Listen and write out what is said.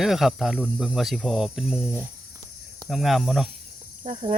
เด้อครับถ้าลุ้นเบิ่งว่าสิพอเป็นหมู่ งามๆบ่เนาะ ลักษณะ